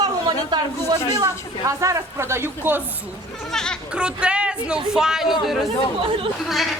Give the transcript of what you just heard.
Гуманітарку возила, а зараз продаю козу. Крутезну, файну дерезу.